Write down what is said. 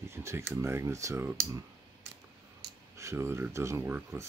You can take the magnets out and show that it doesn't work with